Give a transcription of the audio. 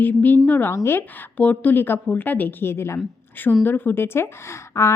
বিভিন্ন রঙের পর্তুলিকা ফুলটা দেখিয়ে দিলাম, সুন্দর ফুটেছে। আর